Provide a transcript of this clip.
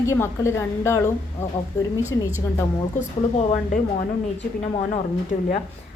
മക്കൾ രണ്ടാളും ഒരുമിച്ച് എണീച്ച് കണ്ടോ. മോൾക്ക് സ്കൂളിൽ പോവാണ്ട്, മോനും എണീച്ച്, പിന്നെ മോൻ ഉറങ്ങിയിട്ടില്ല.